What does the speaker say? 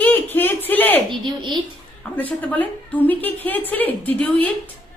কি খেয়েছিলে? Did you eat? আমাদের সাথে বলেন, তুমি কি খেয়েছিলে? Did you eat?